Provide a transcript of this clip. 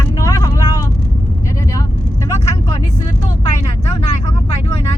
น้อยของเรา เดี๋ยวเดี๋ยวเดี๋ยวแต่ว่าครั้งก่อนที่ซื้อตู้ไปน่ะ เจ้านายเขาก็ไปด้วยนะ